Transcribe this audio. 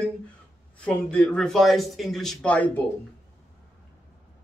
From the Revised English Bible.